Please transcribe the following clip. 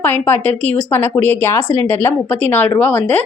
பயன்பாட்டிற்கு யூஸ் பண்ணக்கூடிய கேஸ் சிலிண்டரில் 34 ரூபா வந்து.